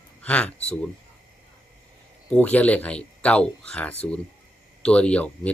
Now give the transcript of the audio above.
50 ปู่เขียนเลขให้ 950 ตัวเดียวเม็ด